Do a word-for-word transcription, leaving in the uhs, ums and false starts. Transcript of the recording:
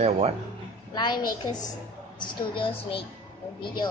What? Lion Makers Studios make a video.